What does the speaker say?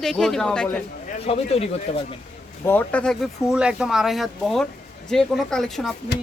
গোল দেখিয়ে দিব, জামা বলেন, দেখেন। সবই তৈরি করতে পারবেন। বহরটা থাকবে ফুল একদম 2.5 হাত বহর। যে কোনো কালেকশন আপনি।